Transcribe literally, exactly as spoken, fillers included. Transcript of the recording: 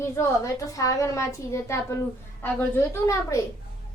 જો હવે તો સાગરમાંથી જતા પેલું આગળ જોયું તું ને આપણે.